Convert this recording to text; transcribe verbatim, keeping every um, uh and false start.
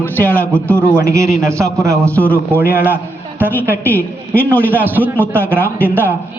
ಹುಣಸ್ಯಾಳ, ಗುತ್ತೂರು, ವಣಗೇರಿ, ನರಸಾಪುರ, ಹೊಸೂರು, ಕೋಳಿಯಾಳ, ತರ್ಲಕಟ್ಟಿ ಇನ್ನುಳಿದ ಸುತ್ತಮುತ್ತ ಗ್ರಾಮದಿಂದ.